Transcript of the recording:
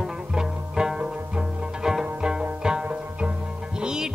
(no speech)